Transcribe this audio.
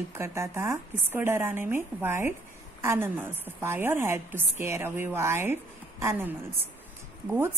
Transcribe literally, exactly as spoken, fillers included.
करता था किसको डराने में? Wild animals. The fire help to scare away wild animals. Goats.